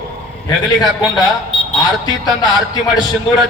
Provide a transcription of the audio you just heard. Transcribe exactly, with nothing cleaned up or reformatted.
ಹೆಗಲಿಗೆ ಹಾಕೊಂಡ, ಆರತಿ ತಂದ, ಆರತಿ ಮಾಡಿ ಸಿಂಧೂರ.